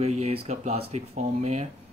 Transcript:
ये इसका plastic form में है।